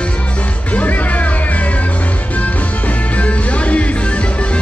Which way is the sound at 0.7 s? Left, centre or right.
Left.